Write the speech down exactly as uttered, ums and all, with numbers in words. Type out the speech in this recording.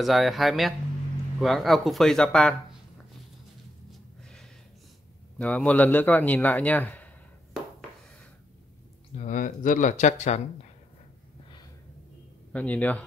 Dài hai mét của hãng Accuphase Japan. Đó, một lần nữa các bạn nhìn lại nha. Đó, rất là chắc chắn. Các bạn nhìn được.